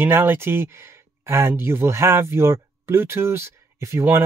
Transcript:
And you will have your Bluetooth. If you want